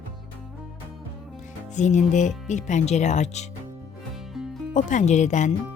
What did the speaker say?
Zihninde bir pencere aç. O pencereden